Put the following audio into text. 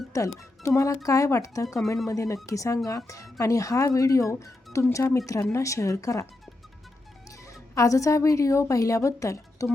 बद्दल तुम्हाला काय वाटतं कमेंटमध्ये नक्की सांगा आणि हा व्हिडिओ तुमच्या मित्रांना शेअर करा. आजचा व्हिडिओ पाहिल्याबद्दल.